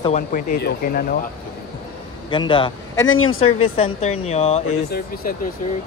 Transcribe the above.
Sa 1.8, okay na, no? Actually. Ganda. And then yung service center nyo is For the service center, sir,